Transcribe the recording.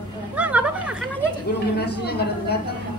Nggak apa-apa, makan aja. Gue nungguin nasinya nggak datang-datang.